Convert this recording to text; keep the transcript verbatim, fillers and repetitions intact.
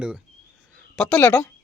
പത്തല്ല കേട്ടോ.